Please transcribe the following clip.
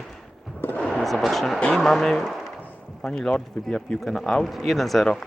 Zobaczymy. I mamy. Pani Lord wybija piłkę na out. 1-0.